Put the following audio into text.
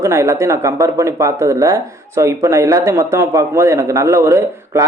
நான் எல்லாத்தையும் நான் கம்பேர் பண்ணி பார்த்ததில்ல. ஸோ இப்போ நான் எல்லாத்தையும் மொத்தமாக பார்க்கும்போது எனக்கு நல்ல ஒரு